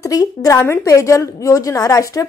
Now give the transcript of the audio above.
ग्रामीण पेयजल योजना, राष्ट्रीय.